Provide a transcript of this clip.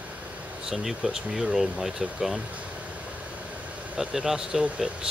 So Newport's mural might have gone, but there are still bits.